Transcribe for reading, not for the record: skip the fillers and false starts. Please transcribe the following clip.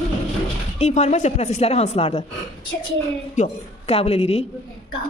İnformasiya prosesləri hansılardır? Şəkil. Yox, qəbul eləyirik.